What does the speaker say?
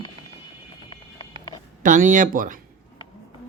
টানিয়া পড়া।